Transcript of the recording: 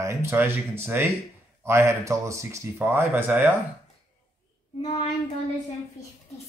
So as you can see, I had $1.65. Isaiah? $9.50.